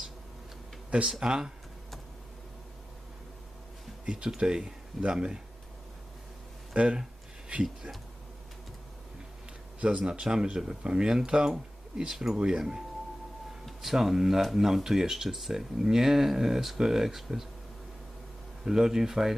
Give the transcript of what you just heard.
SA i tutaj damy rfid. Zaznaczamy, żeby pamiętał, i spróbujemy. Co on nam tu jeszcze chce? Nie, SQL Express. Loading file.